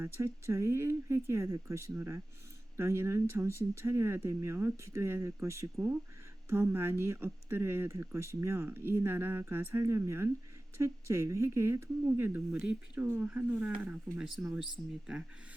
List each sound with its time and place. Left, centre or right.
0.0 s speech: right; by 15.2 s centre